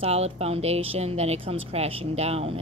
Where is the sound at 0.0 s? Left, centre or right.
Right.